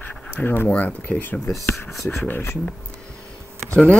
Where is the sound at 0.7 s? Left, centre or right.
Left.